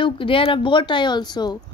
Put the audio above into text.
Look, there are bow tie also.